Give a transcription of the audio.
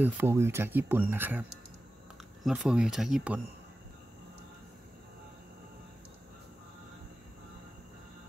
คือ 4 wheel จากญี่ปุ่นนะครับ รถ 4 wheel จากญี่ปุ่น